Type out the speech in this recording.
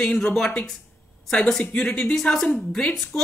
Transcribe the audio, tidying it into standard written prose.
Robotics, cyber security. These have some great scope.